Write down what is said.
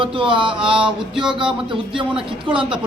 ಇವತ್ತು ಆ ಉದ್ಯೋಗ ಮತ್ತು ಉದ್ಯಮನ ಕಿತ್ಕೊಳ್ಳೋಂಥ.